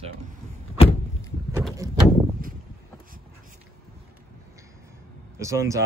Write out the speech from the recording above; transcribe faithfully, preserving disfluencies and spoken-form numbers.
So this one's